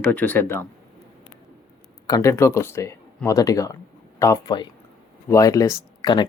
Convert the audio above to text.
చూసేద్దాం. కంటెంట్లోకి వస్తే మొదటిగా top 5 wireless connect.